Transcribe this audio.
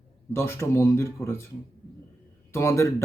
10টা মন্দির করেছেন। তোমাদের।